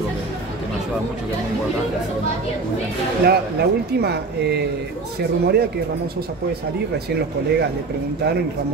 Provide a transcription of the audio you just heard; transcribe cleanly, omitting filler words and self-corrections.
Que nos ayuda mucho, que es muy importante, así que muy tranquilo. La última, se rumorea que Ramón Sosa puede salir, recién los colegas le preguntaron y Ramón